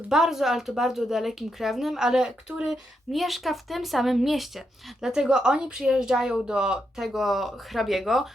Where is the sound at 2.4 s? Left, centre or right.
Right.